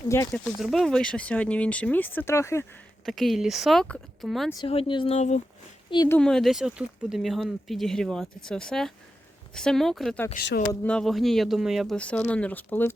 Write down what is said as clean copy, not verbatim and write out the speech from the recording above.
Як я тут зробив, вийшов сьогодні в інше місце трохи. Такий лісок, туман сьогодні знову. І думаю, десь отут будемо його підігрівати. Це все. Все мокре, так що на вогні, я думаю, я би все одно не розпалив.